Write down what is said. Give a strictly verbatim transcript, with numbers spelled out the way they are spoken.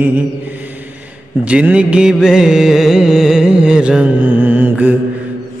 जिंदगी बेरंग।